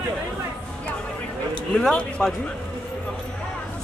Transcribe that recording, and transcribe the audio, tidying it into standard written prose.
मिल रहा पाजी?